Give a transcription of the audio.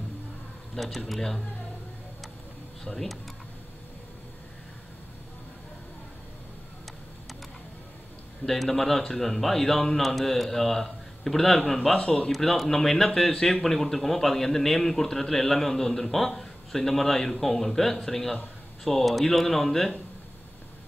இதை வச்சுருக்கேன் இல்லையா, சாரி, இந்த மாதிரி தான் வச்சுருக்கேன் நண்பா. இதான் வந்து நான் வந்து இப்படி தான் இருக்கும் நண்பா. ஸோ இப்படி தான் நம்ம என்ன சேவ் பண்ணி கொடுத்துருக்கோமோ பாருங்க, எந்த நேம் கொடுத்த இடத்துல எல்லாமே வந்து வந்திருக்கும். ஸோ இந்த மாதிரி தான் இருக்கும் உங்களுக்கு, சரிங்களா? ஸோ இதில் வந்து நான் வந்து